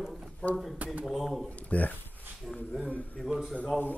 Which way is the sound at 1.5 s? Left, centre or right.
Left.